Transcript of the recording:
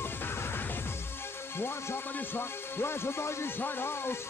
One time on this one. Where's the noise inside house?